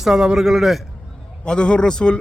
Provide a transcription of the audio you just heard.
ഉസ്താദ് അവറുകളുടെ മദ്ഹുർ റസൂൽ.